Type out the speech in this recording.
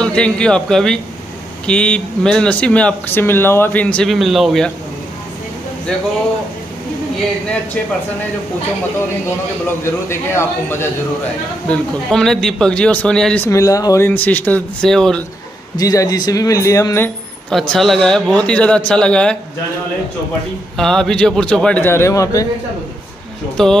Thank you आपका भी कि मेरे नसीब में आपसे मिलना हुआ, फिर इनसे भी मिलना हो गया। देखो ये इतने अच्छे पर्सन है जो पूछो मत, और इन दोनों के ब्लॉग जरूर देखें, आपको मज़ा जरूर आएगा। बिल्कुल। हमने दीपक जी और सोनिया जी से मिला और इन सिस्टर से और जीजा जी से भी मिल लिया हमने, तो अच्छा लगा है, बहुत ही ज़्यादा अच्छा लगा है। जाने वाले हैं चौपाटी। हाँ, अभी जयपुर चौपाटी जा रहे हैं वहाँ पे। तो।